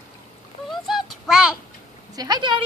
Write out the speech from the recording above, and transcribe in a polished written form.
Say hi, Daddy.